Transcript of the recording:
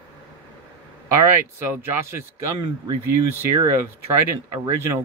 Alright, so Josh's Gum reviews here of Trident Original